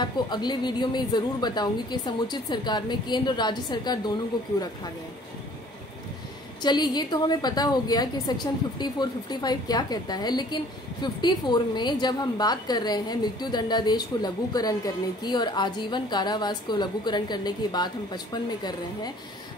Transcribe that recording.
आपको अगले वीडियो में ज़रूर बताऊंगी कि समुचित सरकार में केंद्र और राज्य सरकार दोनों को क्यों रखा गया। चलिए, ये तो हमें पता हो गया कि सेक्शन 54, 55 क्या कहता है, लेकिन 54 में जब हम बात कर रहे हैं मृत्यु दंडादेश को लघुकरण करने की और आजीवन कारावास को लघुकरण करने की बात हम 55 में कर रहे हैं,